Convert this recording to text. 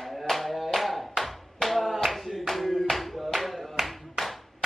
Ai, ai, ai. Tá chegando, galera.